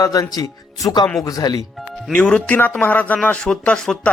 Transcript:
महाराजांची चुकामुक झाली. निवृत्तीनाथ महाराजांना शोधता शोधता.